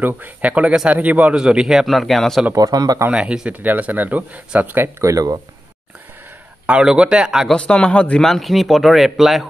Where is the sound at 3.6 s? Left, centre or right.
Right.